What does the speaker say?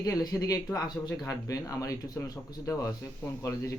গেলে সেদিকে একটু আশেপাশে ঘাটবেন। আমার ইউটিউব চ্যানেল সব কিছু দেওয়া আছে, কোন কলেজে।